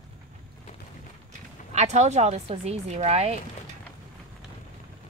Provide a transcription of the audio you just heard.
I told y'all this was easy, right?